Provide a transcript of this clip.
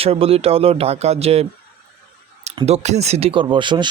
বিষয়বলিটা হলো ঢাকার যে দক্ষিণ সিটি কর্পোরেশন।